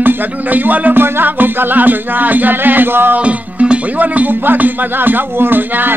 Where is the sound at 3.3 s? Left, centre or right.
Right.